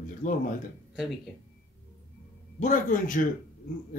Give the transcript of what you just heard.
Normaldir. Tabii ki. Burak Öncü.